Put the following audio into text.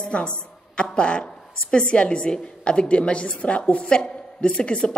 Instance à part, spécialisée, avec des magistrats au fait de ce qui se passe.